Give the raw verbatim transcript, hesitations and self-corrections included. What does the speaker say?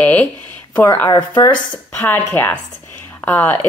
For our first podcast. Uh,